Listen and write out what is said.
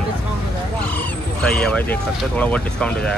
सही है भाई, देख सकते हो थोड़ा बहुत डिस्काउंट हो जाएगा।